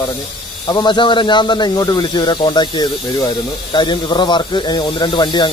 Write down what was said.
പറഞ്ഞ്. അപ്പൊ മച്ചാൻ വരെ ഞാൻ തന്നെ ഇങ്ങോട്ട് വിളിച്ച് ഇവരെ കോൺടാക്ട് ചെയ്ത് വരുമായിരുന്നു. കാര്യം ഇവരുടെ വർക്ക് ഒന്ന് രണ്ട് വണ്ടി ഞാൻ